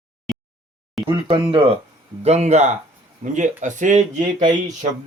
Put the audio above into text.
गुलकंद, गंगा, म्हणजे असे जे काही शब्द.